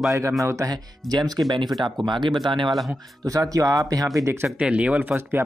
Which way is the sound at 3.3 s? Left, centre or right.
Right.